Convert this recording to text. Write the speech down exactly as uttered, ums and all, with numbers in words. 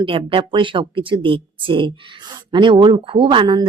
ড্যাব ড্যাব করে সবকিছু দেখছে, মানে ওর খুব আনন্দ।